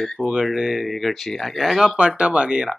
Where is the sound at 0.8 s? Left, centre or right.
Centre.